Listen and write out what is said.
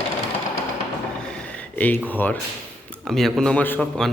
এই ঘর আমি এখন আমার সব।